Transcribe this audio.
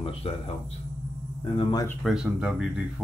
Much that helped. And I might spray some WD-40.